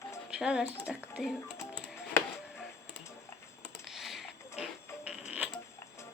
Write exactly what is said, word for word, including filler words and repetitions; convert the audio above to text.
Через так дивно.